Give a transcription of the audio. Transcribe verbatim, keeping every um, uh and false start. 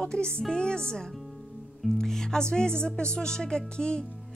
Tristeza. Às vezes a pessoa chega aqui.